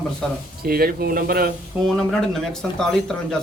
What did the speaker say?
امرتسر۔ ٹھیک ہے جی، phone number? Phone number 99147 53۔